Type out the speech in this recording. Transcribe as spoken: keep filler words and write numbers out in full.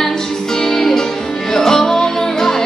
Can't you see your own right?